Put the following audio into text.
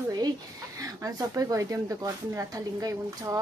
है। अनि सबै गइदियौँ त घर पनि राथालिङ्गै हुन्छ।